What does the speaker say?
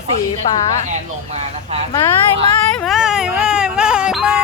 สีฟ้า แอนลงมานะคะ ไม่ไม่ไม่ไม่ไม่ไม่